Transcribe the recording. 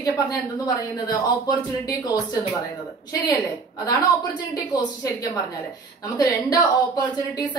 പറഞ്ഞാൽ എന്തെന്ന് പറയുന്നത്? ഓപ്പർച്യൂണിറ്റി കോസ്റ്റ് എന്ന് പറയുന്നത്, ശരിയല്ലേ? അതാണ് ഓപ്പർച്യൂണിറ്റി കോസ്റ്റ്. ശരിക്കും പറഞ്ഞാല് നമുക്ക് രണ്ട് ഓപ്പർച്യൂണിറ്റീസ്.